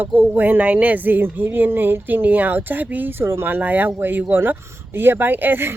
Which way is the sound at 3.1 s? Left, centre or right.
Right.